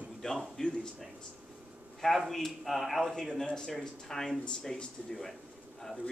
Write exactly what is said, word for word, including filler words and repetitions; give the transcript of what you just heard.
We don't do these things. Have we uh, allocated the necessary time and space to do it? Uh, the